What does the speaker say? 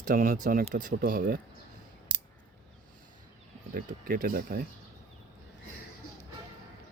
এটা মনে হচ্ছে অনেকটা ছোট হবে, এটা একটু কেটে দেখাই।